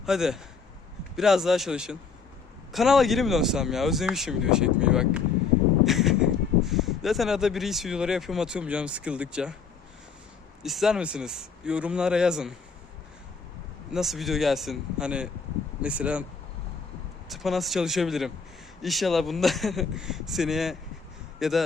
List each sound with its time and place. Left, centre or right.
0.0 s speech: centre
10.6 s speech: centre
13.9 s speech: centre
17.2 s a man's voice: centre